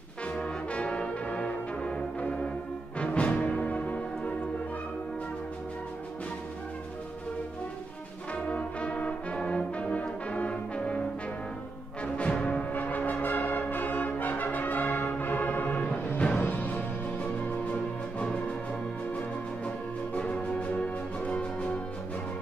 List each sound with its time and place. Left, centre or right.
0.4 s brass instrument: centre
3.0 s music: left
8.5 s brass instrument: left
12.0 s brass instrument: left
18.2 s music: centre
20.2 s music: centre